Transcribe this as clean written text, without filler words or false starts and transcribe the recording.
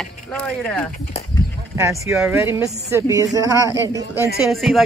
Florida. Ask you already, Mississippi, is it hot in Tennessee like